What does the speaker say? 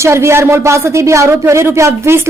શહેર VR mall પાસેથી બે આરોપીઓને રૂપિયા 20.